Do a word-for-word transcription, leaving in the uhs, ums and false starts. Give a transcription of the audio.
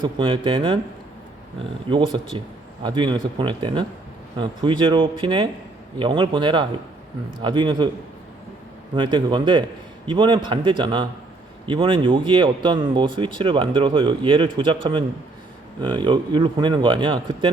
보낼 때는 어, 요거 썼지. 아두이노에서 보낼 때는 어, 브이제로 핀에 영을 보내라. 음, 아두이노에서 보낼 때 그건데 이번엔 반대잖아. 이번엔 여기에 어떤 뭐 스위치를 만들어서 요- 얘를 조작하면 어, 여기로 보내는 거 아니야. 그때는.